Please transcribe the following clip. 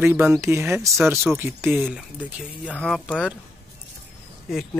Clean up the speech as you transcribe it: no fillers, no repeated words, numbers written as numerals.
बनती है सरसों की तेल। देखिए यहाँ पर एक।